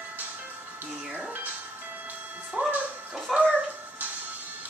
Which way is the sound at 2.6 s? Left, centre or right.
Right.